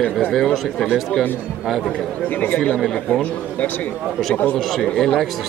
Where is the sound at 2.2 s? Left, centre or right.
Left.